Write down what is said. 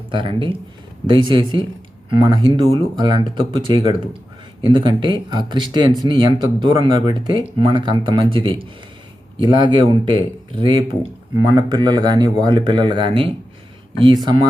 చెప్తారండి. దయచేసి మన హిందువులు అలాంటి తప్పు చేయకూడదు. ఎందుకంటే ఆ క్రిస్టియన్స్ని ఎంత దూరంగా పెడితే మనకు అంత మంచిది. ఇలాగే ఉంటే రేపు మన పిల్లలు కానీ వాళ్ళ పిల్లలు కానీ ఈ.